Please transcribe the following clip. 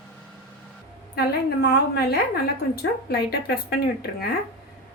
நல்லா இந்த மாவு மேலே நல்லா கொஞ்சம் லைட்டாக ப்ரெஸ் பண்ணி விட்டுருங்க.